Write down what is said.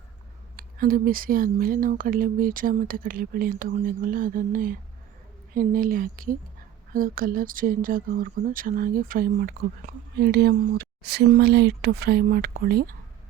ಅದು ಬಿಸಿ ಆದಮೇಲೆ ನಾವು ಕಡಲೆ ಬೀಜ ಮತ್ತು ಕಡಲೆಬೇಳೆ ಏನು ತೊಗೊಂಡಿದ್ವಲ್ಲ, ಅದನ್ನು ಎಣ್ಣೆಲಿ ಹಾಕಿ ಅದು ಕಲರ್ ಚೇಂಜ್ ಆಗೋವರೆಗೂ ಚೆನ್ನಾಗಿ ಫ್ರೈ ಮಾಡ್ಕೋಬೇಕು. ಮೀಡಿಯಮ್ ಸಿಮ್ಮಲ್ಲೇ ಇಟ್ಟು ಫ್ರೈ ಮಾಡ್ಕೊಳ್ಳಿ.